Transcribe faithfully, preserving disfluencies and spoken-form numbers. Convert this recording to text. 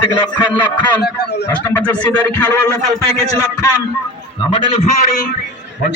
থেকে লক্ষণ, লক্ষণ, দশ নম্বর জার্সিধারী খেলোয়াড়, লোকাল প্যাকেজ লক্ষণ, লম্বা ডেলিভারি।